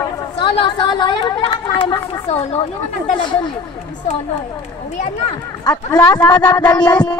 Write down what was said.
Solo, solo. Yan ang pinaka-climax yung solo. Yun ang nagdala dun eh. Yung solo eh. Uwian na. At last but not the least,